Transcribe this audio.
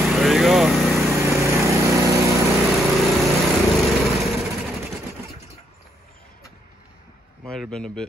There you go. Might have been a bit